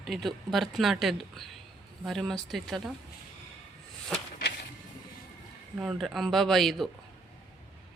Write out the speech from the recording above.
ಇದು ಭರತನಾಟ್ಯದ್ದು ಭಾರಿ ಮಸ್ತ್ ಐತಲ್ಲ ನೋಡ್ರಿ. ಅಂಬಾಬಾಯಿ ಇದು.